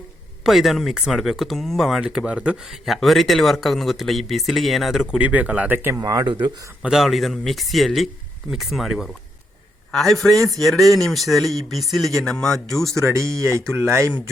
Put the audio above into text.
ಸ್ವಲ್ಪ ಇದನ್ನು ಮಿಕ್ಸ್ ಮಾಡಬೇಕು, ತುಂಬ ಮಾಡಲಿಕ್ಕೆ ಬಾರದು. ಯಾವ ರೀತಿಯಲ್ಲಿ ವರ್ಕ್ ಆಗೋದು ಗೊತ್ತಿಲ್ಲ. ಈ ಬಿಸಿಲಿಗೆ ಏನಾದರೂ ಕುಡಿಬೇಕಲ್ಲ, ಅದಕ್ಕೆ ಮಾಡೋದು. ಮೊದಲು ಇದನ್ನು ಮಿಕ್ಸಿಯಲ್ಲಿ ಮಿಕ್ಸ್ ಮಾಡಿ ಬರುವ. ಹಾಯ್ ಫ್ರೆಂಡ್ಸ್, 2 ನಿಮಿಷದಲ್ಲಿ ಈ ಬಿಸಿಲಿಗೆ ನಮ್ಮ ಜ್ಯೂಸ್ ರೆಡಿ ಆಯಿತು, ಲೈಮ್.